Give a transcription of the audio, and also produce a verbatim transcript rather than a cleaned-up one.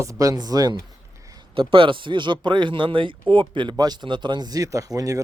Бензин. Тепер свіжопригнаний Opel, бачите, на транзитах в універсалі.